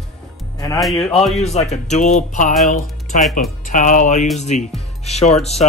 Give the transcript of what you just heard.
And I'll use like a dual pile type of towel. I'll use the short side.